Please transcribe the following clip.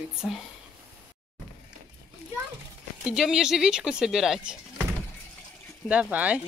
Идем ежевичку собирать? Давай.